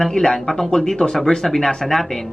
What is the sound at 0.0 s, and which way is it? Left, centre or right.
Speech, centre.